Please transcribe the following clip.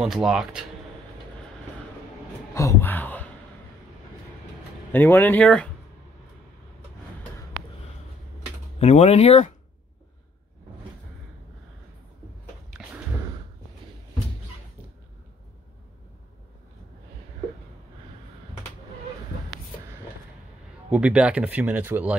One's locked. Oh, wow. Anyone in here? Anyone in here? We'll be back in a few minutes with light.